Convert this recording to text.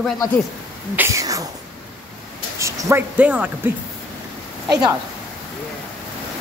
Went like this. Straight down like a big. Hey, Taj. Yeah.